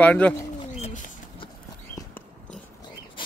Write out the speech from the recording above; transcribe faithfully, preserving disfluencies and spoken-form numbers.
앉아.